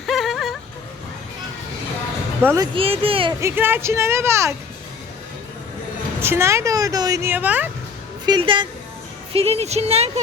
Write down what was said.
Balık yedi. İkra, Çınar'a bak. Çınar da orada oynuyor bak. Filin içinden.